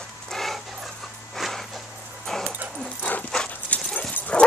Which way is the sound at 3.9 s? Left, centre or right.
Left.